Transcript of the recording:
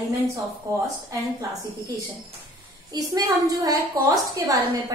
Elements of cost and classification. इसमें हम जो है कॉस्ट के बारे में।